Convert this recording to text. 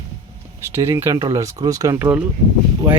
Steering controllers, cruise control, voice.